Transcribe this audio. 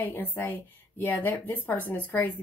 And say, yeah, this person is crazy.